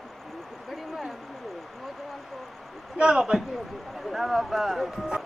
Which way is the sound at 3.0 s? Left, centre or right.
Centre.